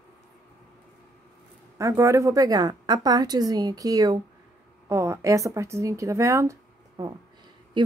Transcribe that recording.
Agora, eu vou pegar a partezinha que eu, ó, essa partezinha aqui, tá vendo? Ó. E